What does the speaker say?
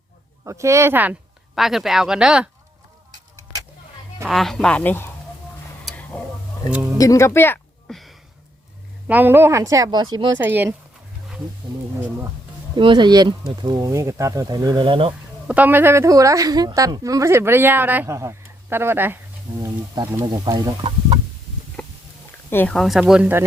โอเคท่านป้าขึ้นไปเอากันเด้อ อ่ะบาทนี้ กินกระเปีย ลองดูหันแซ่บบ่สีมือใส่เย็น อันนี้เย็นวะ สีมือใส่เย็น ไม่ถูกนี่ก็ตัดมาแต่นี้เลยแล้วเนาะ บ่ต้องไม่ใช่ไปถูแล้ว ตัดมันบ่เสร็จบ่ได้ยาวได้ ตัดบ่ได้ ตัดมันจะไฟเนาะ นี่ของสบุนตอน